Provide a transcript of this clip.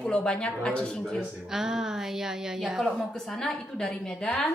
Pulau Banyak Aceh Singkil. Ah, ya. Ya, kalau mau ke sana itu dari Medan.